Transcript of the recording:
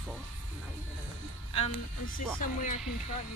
Is there somewhere I can try?